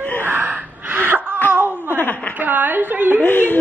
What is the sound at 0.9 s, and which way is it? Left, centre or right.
Wail, right.